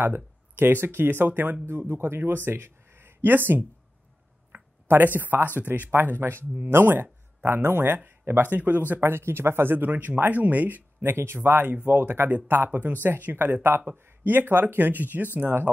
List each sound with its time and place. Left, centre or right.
0.0 s speech: right
4.8 s speech: right
9.0 s speech: right
11.0 s speech: right